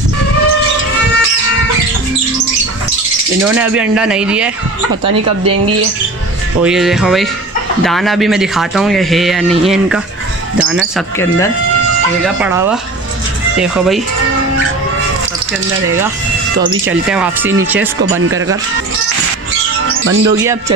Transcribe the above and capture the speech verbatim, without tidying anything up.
इन्होंने अभी अंडा नहीं दिया है, पता नहीं कब देंगी ये। और ये देखो भाई दाना भी मैं दिखाता हूँ ये है या नहीं है इनका दाना, सबके अंदर हैगा पड़ा हुआ। देखो भाई सबके अंदर रहेगा। तो अभी चलते हैं वापसी नीचे, इसको बंद कर कर बंद हो गया। अब।